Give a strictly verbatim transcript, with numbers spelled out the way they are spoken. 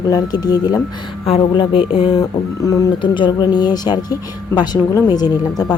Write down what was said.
আর কি দিয়ে দিলাম। আর ওগুলো নতুন জলগুলো নিয়ে এসে আর কি বাসনগুলো মেজে নিলাম। তো।